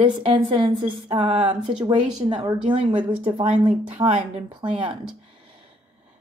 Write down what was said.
This incident, this situation that we're dealing with was divinely timed and planned.